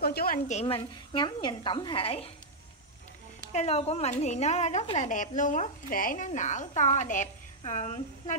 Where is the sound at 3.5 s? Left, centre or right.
Left.